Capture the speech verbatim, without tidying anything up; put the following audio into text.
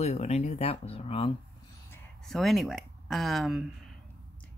And I knew that was wrong. So anyway, um,